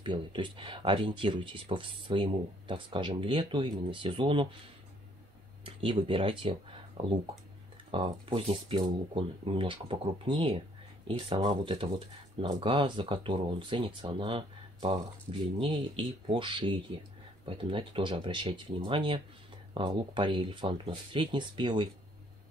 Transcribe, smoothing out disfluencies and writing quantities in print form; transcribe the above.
Спелый. То есть ориентируйтесь по своему, так скажем, лету, именно сезону, и выбирайте лук. Позднеспелый лук, он немножко покрупнее, и сама вот эта вот нога, за которую он ценится, она подлиннее и пошире. Поэтому на это тоже обращайте внимание. Лук-порей элефант у нас среднеспелый.